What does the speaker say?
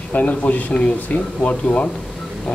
Final position you see what you want.